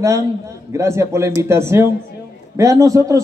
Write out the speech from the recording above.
Gracias por la invitación. Vean, nosotros.